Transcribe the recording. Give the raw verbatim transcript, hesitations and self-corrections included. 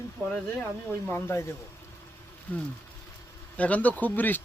পরে যে আমি ওই মান্দায় দেবো। হুম, এখন তো খুব বৃষ্টি।